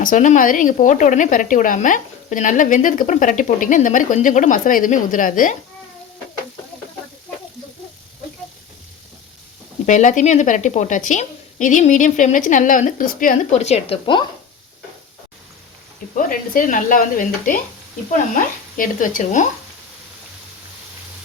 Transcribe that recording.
நான் சொன்ன மாதிரி நீங்கள் போட்ட உடனே பிரட்டி விடாமல் கொஞ்சம் நல்லா வெந்ததுக்கப்புறம் பிரட்டி போட்டிங்கன்னா இந்த மாதிரி கொஞ்சம் கூட மசாலா எதுவுமே உதிராது. இப்போ எல்லாத்தையுமே வந்து பிரட்டி போட்டாச்சு. இதையும் மீடியம் ஃப்ளேமில் வச்சு நல்லா வந்து கிறிஸ்பியாக வந்து பொரிச்சு எடுத்துப்போம். இப்போது ரெண்டு சைடு நல்லா வந்து வெந்துட்டு இப்போ நம்ம எடுத்து வச்சுருவோம்.